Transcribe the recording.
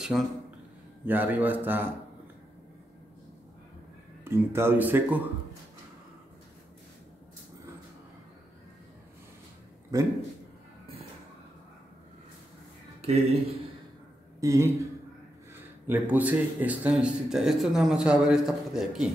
Ya arriba está pintado y seco. ¿Ven? Ok. Y le puse esta vistita. Esto nada más va a ver esta parte de aquí.